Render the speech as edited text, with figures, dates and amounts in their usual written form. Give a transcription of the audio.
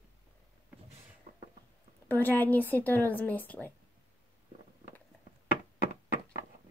Pořádně si to rozmysli.